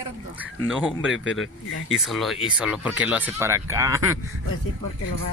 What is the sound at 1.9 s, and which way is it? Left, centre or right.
Speech, centre.